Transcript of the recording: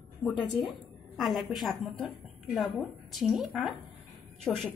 গোটা জিরে, আর লাগবে স্বাদ মতন লবণ, চিনি আর সর্ষের।